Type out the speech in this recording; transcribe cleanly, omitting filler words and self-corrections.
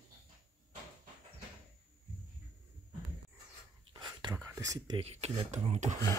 Foi trocado esse take aqui, ele tava muito ruim.